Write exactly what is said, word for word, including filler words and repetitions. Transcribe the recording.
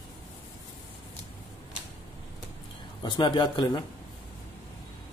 और इसमें आप याद कर लेना।